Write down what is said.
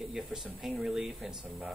Get you for some pain relief and some